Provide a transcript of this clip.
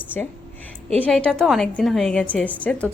এই শাড়িটা তো অনেক দিন হয়ে গেছে এসছে, তো।